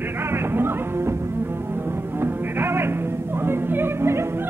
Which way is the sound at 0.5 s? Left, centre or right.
Right.